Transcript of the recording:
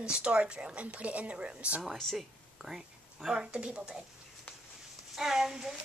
The storage room and put it in the rooms. Oh, I see. Great. Wow. Or the people did. And